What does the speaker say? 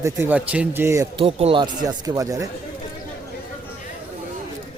দেখতে পাচ্ছেন যে এত কলা আসছে আজকে বাজারে।